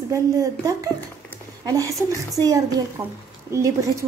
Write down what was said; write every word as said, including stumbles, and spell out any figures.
بالنسبة للدقيق على حسب الاختيار ديالكم اللي بغيتو.